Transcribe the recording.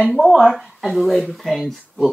And more, and the labor pains will